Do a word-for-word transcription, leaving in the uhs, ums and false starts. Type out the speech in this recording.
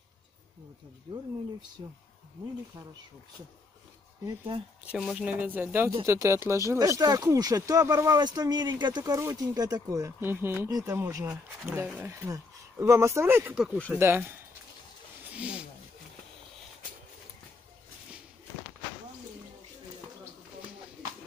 Вот, обдернули все. Обмыли хорошо, все. Это... Все можно вязать, да? Вот Да. это ты отложила, что? Это кушать. То оборвалось, то меленькое, то коротенькое такое. Угу. Это можно брать. Давай. На. Вам оставлять покушать? Да. Давайте.